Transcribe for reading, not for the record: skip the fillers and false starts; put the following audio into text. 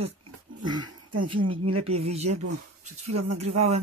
Ten filmik mi lepiej wyjdzie, bo przed chwilą nagrywałem.